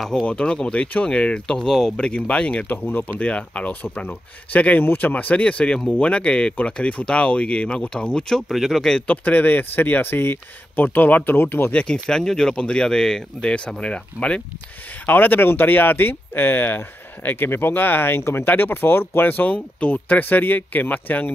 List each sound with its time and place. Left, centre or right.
0.2 s speech: centre
9.0 s speech: left
11.8 s speech: centre
15.0 s speech: left